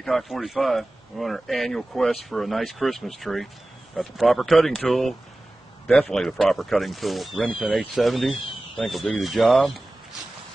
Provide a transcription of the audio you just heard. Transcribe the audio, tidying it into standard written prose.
Peacock 45. We're on our annual quest for a nice Christmas tree. Got the proper cutting tool, definitely the proper cutting tool. Remington 870, I think will do the job.